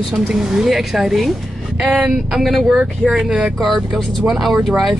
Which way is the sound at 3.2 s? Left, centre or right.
Right.